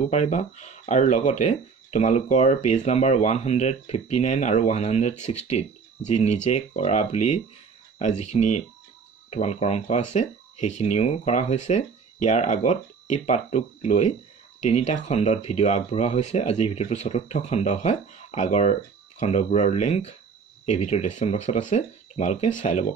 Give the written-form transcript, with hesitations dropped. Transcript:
পাৰিবা। আৰু লগতে তোমালোকৰ পেজ নাম্বাৰ 159 আৰু 160ত যি নিজে কৰা বুলি যিখিনি তোমালোকৰ অংক আছে, সেইখিনিও কৰা হৈছে। ইয়াৰ আগত এই পাঠটোক লৈ তিনিটা খণ্ডত ভিডিঅ' আগবঢ়োৱা হৈছে। আজিৰ ভিডিঅ'টো চতুৰ্থ খণ্ড হয়। আগৰ খণ্ডবোৰৰ লিংক এই ভিডিঅ'ৰ ডেছক্ৰিপশ্যন বক্সত আছে, তোমালোকে চাই ল'ব।